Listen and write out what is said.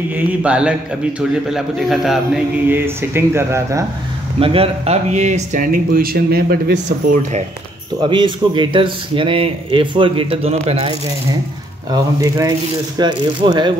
यही बालक अभी थोड़ी देर पहले आपको देखा था आपने कि ये सिटिंग कर रहा था, मगर अब ये स्टैंडिंग पोजीशन में है but with support है। तो अभी इसको गेटर्स यानी A4 गेटर दोनों पहनाए गए हैं और हम देख रहे हैं कि जो इसका A4 है।